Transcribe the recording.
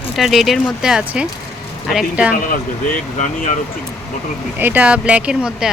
এটা রেডের মধ্যে আছে, আর একটা কালার আসবে, রেড, রানি আর হচ্ছে বটল গ্রিন। এটা ব্ল্যাকের মধ্যে।